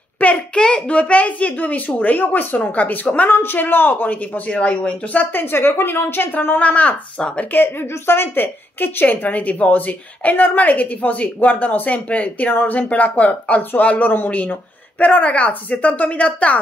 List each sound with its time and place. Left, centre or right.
0.2 s a sound: left
0.6 s speech: left
3.3 s a woman's voice: left
3.5 s speech: left
4.5 s speech: left
5.2 s a woman's voice: left
6.6 s speech: left
7.2 s speech: left
7.5 s a woman's voice: left
8.7 s speech: left